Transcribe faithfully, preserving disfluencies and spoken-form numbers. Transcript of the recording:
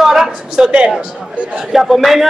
Τώρα στο τέλος. Και από μένα.